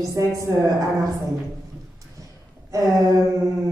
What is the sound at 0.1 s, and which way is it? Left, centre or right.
Speech, right.